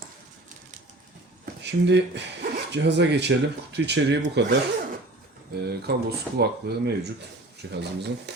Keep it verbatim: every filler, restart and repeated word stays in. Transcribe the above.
Şimdi cihaza geçelim. Kutu içeriği bu kadar. Ee, kablosuz kulaklığı mevcut cihazımızın.